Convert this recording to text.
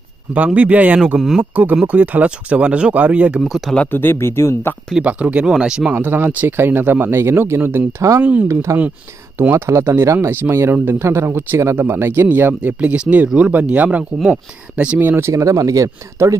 Bang·bebea iano gimikkode talatchokjawanajok aro ia gimikko talatode video indakpile bakrogenmo, na·simang an·tangtangan check ka·e nina gita man·aigenok. Iano dingtang dingtang donga talatanirang, na·simang iano dingtang dingtangrangko check ka·na gita man·aigen. Ia application-ni rule ba niamrangkomo na·simang iano check ka·na gita man·aigen. Da·ode.